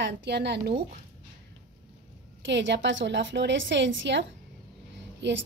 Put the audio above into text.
Antia Nanook, que ella pasó la florescencia y